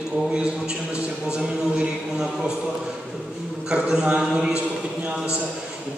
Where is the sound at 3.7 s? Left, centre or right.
Centre.